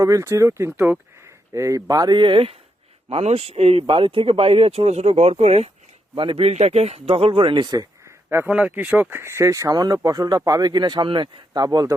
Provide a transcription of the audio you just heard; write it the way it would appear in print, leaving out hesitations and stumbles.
বিল ছিল, কিন্তু এই বাড়িয়ে মানুষ এই বাড়ি থেকে বাইরে ছোট ছোট ঘর করে মানে বিলটাকে দখল করে নিছে। এখন আর কৃষক সেই সামান্য ফসলটা পাবে কিনা সামনে তা বলতে।